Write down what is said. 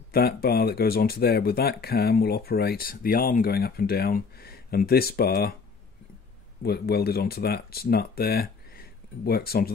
That bar that goes onto there with that cam will operate the arm going up and down, and this bar welded onto that nut there works onto